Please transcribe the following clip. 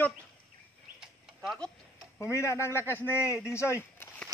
Kagot. Humina ng lakas ni Dinsoy.